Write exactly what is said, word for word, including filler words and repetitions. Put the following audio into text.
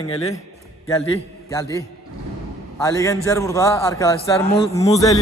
Engeli geldi, geldi. Ali Gencer burada arkadaşlar. Mu- muz eli.